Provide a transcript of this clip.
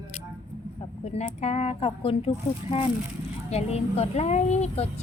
ขอบคุณนะคะ ขอบคุณทุกๆท่าน อย่าลืมกดไลค์กด